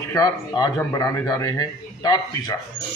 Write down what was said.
नमस्कार, आज हम बनाने जा रहे हैं टाट पिज़्ज़ा।